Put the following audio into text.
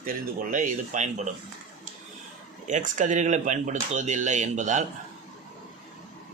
தெரிந்து கொள்ள இது பயன்படும். எக்ஸ் கதிர்களை பயன்படுத்துவதில்லை என்பதால்.